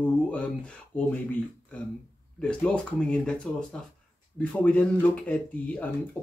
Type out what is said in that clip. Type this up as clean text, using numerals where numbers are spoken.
Or maybe there's love coming in, that sort of stuff. Before we then look at the